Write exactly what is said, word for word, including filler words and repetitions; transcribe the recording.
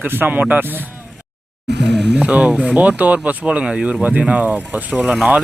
Krishna Motors. So fourth over first பாலுங்க. இவர் பார்த்தீங்கன்னா ஃபர்ஸ்ட் ஓவரில் நாலு.